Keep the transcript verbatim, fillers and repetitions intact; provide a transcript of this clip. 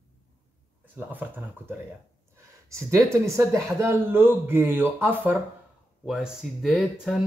Isla afartanaan ku darayaa. Siddeetan iyo saddex haddaan loo geeyo afar waa siddeetan.